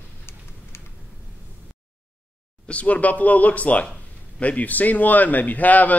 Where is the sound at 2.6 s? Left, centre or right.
Left.